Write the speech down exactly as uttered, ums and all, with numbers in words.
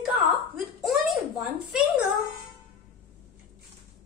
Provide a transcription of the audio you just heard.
Carved with only one finger.